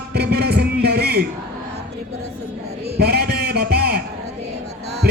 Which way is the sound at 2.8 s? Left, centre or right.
Right.